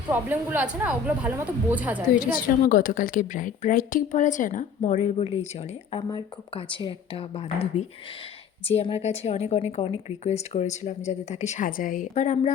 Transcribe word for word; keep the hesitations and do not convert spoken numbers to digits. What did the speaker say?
প্রবলেমগুলো আছে না, ওগুলো ভালো মতো বোঝা যায়। তো এটা ছিল আমার গতকালকে ব্রাইড। ব্রাইড ঠিক বলা যায় না, মডেল বললেই চলে। আমার খুব কাছের একটা বান্ধবী, যে আমার কাছে অনেক অনেক অনেক রিকোয়েস্ট করেছিল আমি যাতে তাকে সাজাই। এবার আমরা।